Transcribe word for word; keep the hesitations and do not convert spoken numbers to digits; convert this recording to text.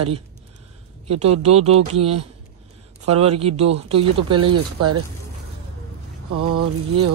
ये तो दो दो की हैं, फरवरी की दो, तो ये तो पहले ही एक्सपायर है। और ये।